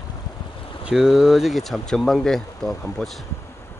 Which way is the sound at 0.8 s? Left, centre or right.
Centre.